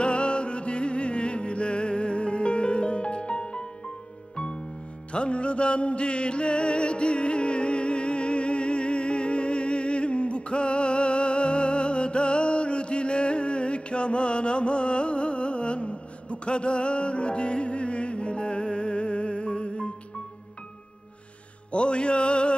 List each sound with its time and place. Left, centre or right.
0.0 s music: left
21.7 s music: left